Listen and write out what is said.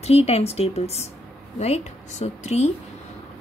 3 times tables, right? So 3.